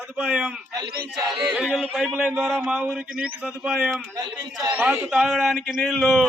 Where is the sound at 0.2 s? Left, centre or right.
Centre.